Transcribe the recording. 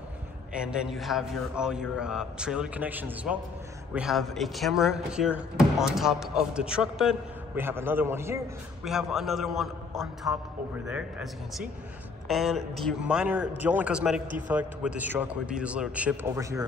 And then you have all your trailer connections as well. We have a camera here on top of the truck bed. We have another one here. We have another one on top over there, as you can see. And the only cosmetic defect with this truck would be this little chip over here.